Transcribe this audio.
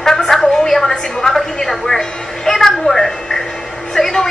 Tapos ako, uuwi ako ng Cebu kapag hindi nag-work. Eh, nag-work. So, inuwi.